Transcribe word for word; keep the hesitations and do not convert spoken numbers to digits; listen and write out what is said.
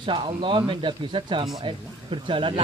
Insya Allah menda bisa jam eh, berjalan.